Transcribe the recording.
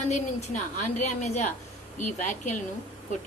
స్పందించిన ఆండ్రియా మెజా ఈ వ్యాఖ్యలను కొట్టి.